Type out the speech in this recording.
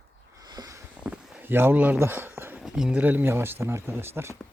Yavruları da indirelim yavaştan arkadaşlar.